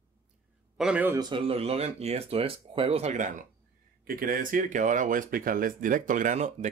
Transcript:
Hola amigos, yo soy Lord Logan y esto es Juegos al Grano. Que quiere decir que ahora voy a explicarles directo al grano de